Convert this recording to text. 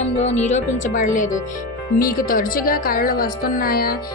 నిరూపించబడలేదు. మీకు తరచుగా కలలు వస్తున్నాయా?